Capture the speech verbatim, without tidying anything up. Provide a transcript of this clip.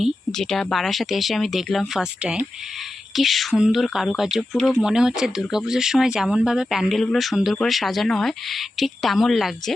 যেটা বারাসাতে এসে আমি দেখলাম ফার্স্ট টাইম। কি সুন্দর কারুকার্য, পুরো মনে হচ্ছে দুর্গাপুজোর সময় যেমনভাবে প্যান্ডেলগুলো সুন্দর করে সাজানো হয় ঠিক তেমন লাগছে।